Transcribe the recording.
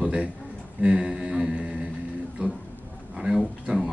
で、あれ起きたのが。